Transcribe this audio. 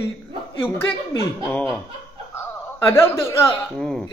You kick me. Oh. Adau tu.